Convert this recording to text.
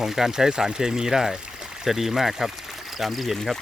ของการใช้สารเคมีได้จะดีมากครับ ตามที่เห็นครับ